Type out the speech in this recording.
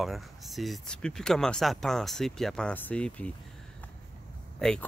Hein. Tu peux plus commencer à penser, puis à penser, puis... Hey,